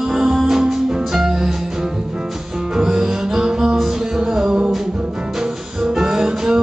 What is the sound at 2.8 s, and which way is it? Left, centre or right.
Music, centre.